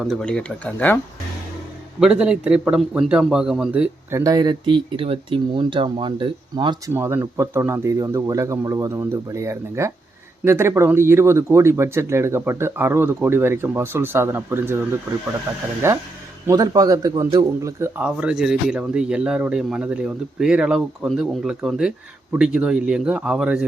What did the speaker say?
வந்து வெளியிட்டிருக்காங்க. விடுதலை திரைப்படம் ஒன்றாம் பாகம் வந்து 2023ஆம் ஆண்டு மார்ச் மாதம் 31ஆம் தேதி வந்து உலகம் முழுவதும் வந்து வெளியாயிருந்துங்க. இந்த திரைப்படம் வந்து 20 கோடி பட்ஜெட்டில் எடுக்கப்பட்டு 60 கோடி வரைக்கும் வசூல் சாதனை புரிஞ்சது வந்து குறிப்பிடத்தக்கதுங்க. முதல் பாகத்துக்கு வந்து உங்களுக்கு ஆவரேஜ் ரீதியில் வந்து எல்லாருடைய மனதிலே வந்து பேரளவுக்கு வந்து உங்களுக்கு வந்து பிடிக்குதோ இல்லையங்க, ஆவரேஜ்.